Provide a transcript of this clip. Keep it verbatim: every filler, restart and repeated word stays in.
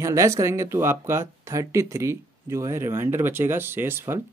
यहाँ लेस करेंगे तो आपका थर्टी थ्री जो है रिमाइंडर बचेगा, शेषफल।